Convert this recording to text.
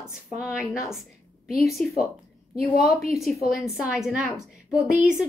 fine. That's beautiful. You are beautiful inside and out. But these are